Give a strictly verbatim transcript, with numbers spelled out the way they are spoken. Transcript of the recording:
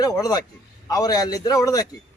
ಹೊಡೆದಾಕಿ, ಅವರೇ ಅಲ್ಲಿದ್ರೆ ಹೊಡೆದಾಕಿ.